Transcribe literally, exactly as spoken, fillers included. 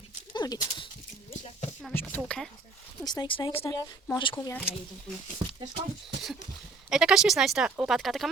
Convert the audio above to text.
No git. Mamy szpatułkę. X D, X D, X D. Możesz, kubie. Ej, taka śmieszna jest ta łopatka, taka.